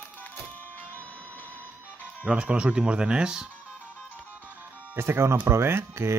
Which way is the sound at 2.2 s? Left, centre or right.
Centre.